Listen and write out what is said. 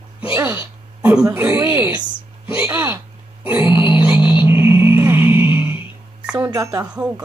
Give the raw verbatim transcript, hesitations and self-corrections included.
Uh, but who is? Uh, uh. Someone dropped a whole.